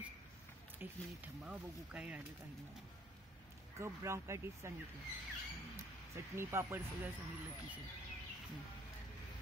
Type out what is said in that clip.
एक मिनिट थांबा, बघू काय राहिलं काही नाही. कफ ब्रॉन्कायटिस सांगितलं, चटणी पापड सगळं सांगितलं तिचं.